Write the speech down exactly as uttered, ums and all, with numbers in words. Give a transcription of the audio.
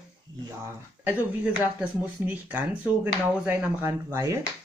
Ja, also wie gesagt, das muss nicht ganz so genau sein am Rand, weil